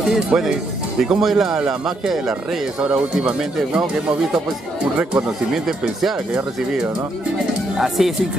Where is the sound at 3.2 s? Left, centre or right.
Right.